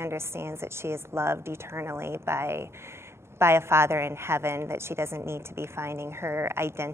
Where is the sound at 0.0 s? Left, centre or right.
Right.